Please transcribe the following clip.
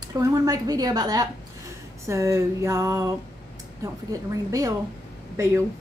So we want to make a video about that. So y'all don't forget to ring the bell.